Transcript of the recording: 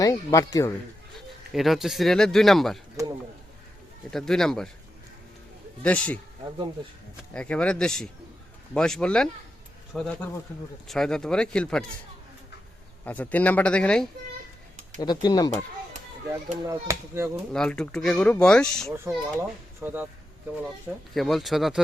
নাই, বাড়তি হবে। এটা হচ্ছে সিরিয়ালের 2 নাম্বার। 2 নম্বর। এটা 2 নাম্বার, দেশি। একদম দেশি। একেবারে দেশি। বয়স বললেন? 6 দাঁতের পর খিল উঠেছে। 6 দাঁত পরে খিল ফাটছে। আচ্ছা, 3 নাম্বারটা দেখে নেই। এটা 3 নাম্বার। এটা একদম লাল টুকটুকিয়া গরু। লাল টুকটুকে গরু, বয়স? বয়সও ভালো, 6 দাঁত কেবল হচ্ছে। কেবল 6 দাঁত।